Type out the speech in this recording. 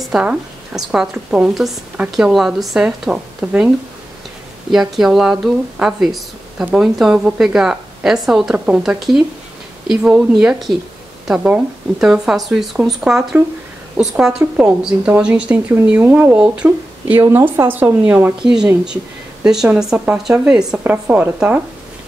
Tá? As quatro pontas, aqui é o lado certo, ó, tá vendo? E aqui é o lado avesso, tá bom? Então, eu vou pegar essa outra ponta aqui e vou unir aqui, tá bom? Então, eu faço isso com os quatro pontos. Então, a gente tem que unir um ao outro e eu não faço a união aqui, gente, deixando essa parte avessa pra fora, tá?